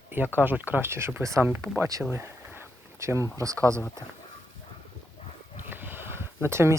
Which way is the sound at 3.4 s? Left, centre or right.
Right.